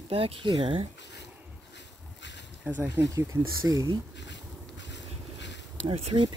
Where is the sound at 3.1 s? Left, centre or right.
Right.